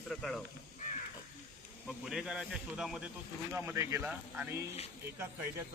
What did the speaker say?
काढावं. मग गुन्हेगाराच्या शोधामध्ये तो तुरुंगामध्ये गेला आणि एका कैद्याचं.